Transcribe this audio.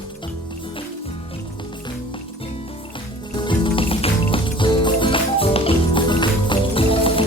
(no speech)